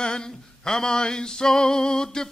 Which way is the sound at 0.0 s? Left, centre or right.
Left.